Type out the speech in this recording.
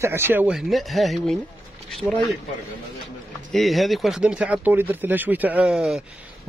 تاع شاوه هنا، ها هي وين شفت وراي. إيه هذيك وين خدمتها على الطولي، درت لها شوية تاع.